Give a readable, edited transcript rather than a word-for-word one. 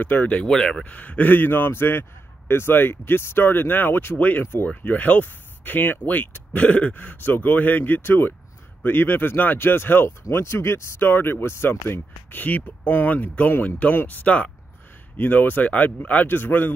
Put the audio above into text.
Third day, whatever. You know what I'm saying? It's like, get started now. What you waiting for? Your health can't wait. So go ahead and get to it. But even if it's not just health, once you get started with something, keep on going. Don't stop. You know, it's like I've just run